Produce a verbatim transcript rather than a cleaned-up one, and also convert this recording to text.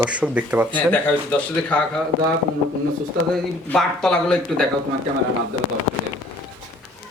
দর্শক দেখতে পাচ্ছেন। হ্যাঁ, দেখা হয়েছে দর্শকদের খাওয়া খাওয়া দাওয়া পূর্ণ পূর্ণ সুস্থ আছে। এই বাটতলাগুলো একটু দেখাও তোমার ক্যামেরার মাধ্যমে দর্শকের।